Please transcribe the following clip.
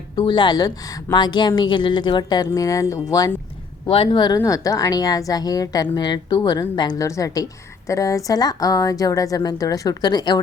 2ला आलो. मागे आम्ही गेलेलो तेव्हा टर्मिनल 1वरून होतं आणि आज आहे टर्मिनल 2वरून बँगलोरसाठी. तर चला, जेवढं जमेल तेवढं शूट करून. एवढं.